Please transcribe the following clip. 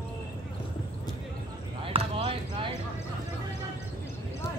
Right, boys, right.